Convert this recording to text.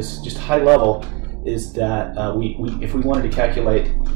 Just high level is that if we wanted to calculate